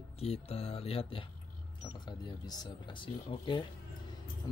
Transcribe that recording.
Kita lihat ya apakah dia bisa berhasil. Oke.